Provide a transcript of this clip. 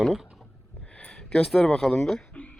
Onu. Göster bakalım bir.